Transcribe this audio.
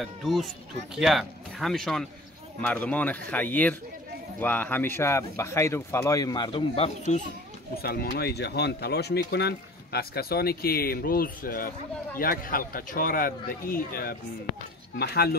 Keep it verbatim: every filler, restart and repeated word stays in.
دوست ترکیه، همیشان مردمان خیر و همیشه به خیر و فلاح مردم بخصوص مسلمان های جهان تلاش می‌کنن. از کسانی که امروز یک حلقه چهار در این محل.